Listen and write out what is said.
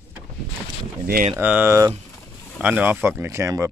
And then, I know I'm fucking the camera up.